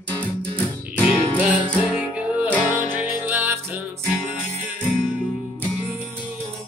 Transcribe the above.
It might take 100 lifetimes to do.